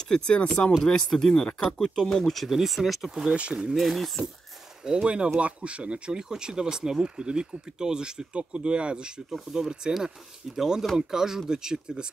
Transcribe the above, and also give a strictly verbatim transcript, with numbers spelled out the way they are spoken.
Je cena samo dvesta dinara? Kako je to moguće? Da nisu nešto pogrešili? Ne, nisu. Ovo je navlakuša, znači oni hoće da vas navuku, da vi kupite ovo zašto je toliko do jaja, zašto je toliko dobra cena i da onda vam kažu da ćete da.